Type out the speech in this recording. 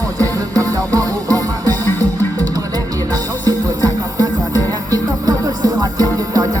ใจคือกับเจ้าบ่าวผู้เขามาแต่ง เมื่อแรกนี่หลังเขาสิเปิดฉากทำการแสดงกินตับเจ้าจนเสืออดแจงกินเจ้าจัง